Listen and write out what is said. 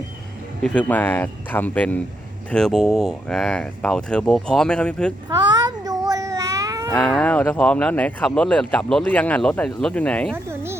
พี่พึกมาทำเป็นเทอร์โบเป่าเทอร์โบพร้อมไหมครับพี่พึก พร้อมอยู่แล้ว อ้าวถ้าพร้อมแล้วไหนขับรถเลยจับรถหรือยังอ่ะรถน่ะรถอยู่ไหน รถอยู่นี่